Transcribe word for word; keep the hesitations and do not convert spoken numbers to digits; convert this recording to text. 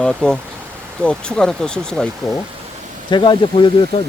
또, 또 추가로 또 쓸 수가 있고, 제가 이제 보여드렸던.